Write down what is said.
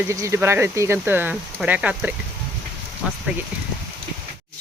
ಜಿಟಿ ಜಿಟಿ ಬರಾಕತೈತಿ ಈಗಂತೂ ಹೊಡ್ಯಾಕತ್ರಿ ಮಸ್ತಾಗಿ.